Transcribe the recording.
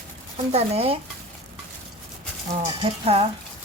한 단에 대파.